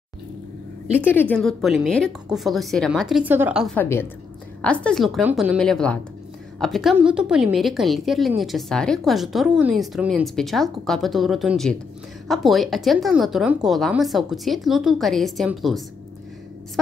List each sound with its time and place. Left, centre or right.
1.2 s a woman's voice: centre